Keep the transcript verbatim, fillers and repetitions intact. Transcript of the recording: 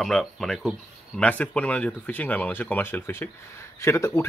আমরা মানে খুব ম্যাসিভ পরিমাণে যেহেতু ফিশিং হয় বাংলাদেশে, কমার্শিয়াল ফিশিং, সেটাতে উঠে।